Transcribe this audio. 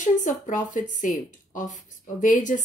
Of profit saved, of wages.